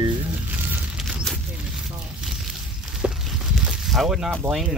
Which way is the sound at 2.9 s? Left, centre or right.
Centre.